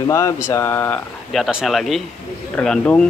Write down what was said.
Bisa di atasnya lagi, tergantung.